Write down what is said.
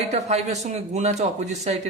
এটা ফাইভের সঙ্গে গুণ আছে, অপোজিট সাইডে।